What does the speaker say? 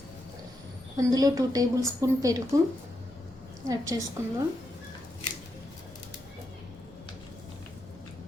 అందులో 2 table spoon పెరుగు add చేసుకుందాం.